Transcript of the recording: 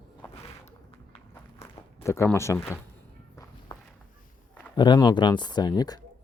Така машинка. Renault Grand Scenic.